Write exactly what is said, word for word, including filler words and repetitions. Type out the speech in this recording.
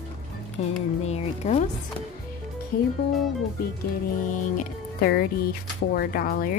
And there it goes. Cable will be getting thirty-four dollars.